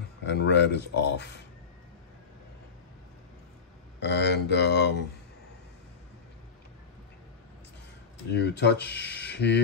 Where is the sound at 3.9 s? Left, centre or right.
Left.